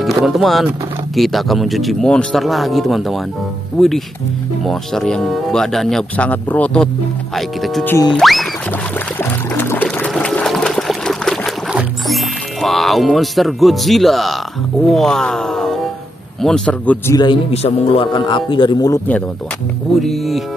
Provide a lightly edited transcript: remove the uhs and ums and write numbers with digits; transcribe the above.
Teman-teman, kita akan mencuci monster lagi teman-teman. Widih, monster yang badannya sangat berotot. Ayo kita cuci. Wow, monster Godzilla. Wow, monster Godzilla ini bisa mengeluarkan api dari mulutnya teman-teman. Widih.